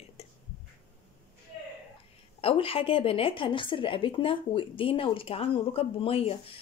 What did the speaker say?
أول حاجة يا بنات هنغسل رقبتنا وايدينا والكعان والركب بميه.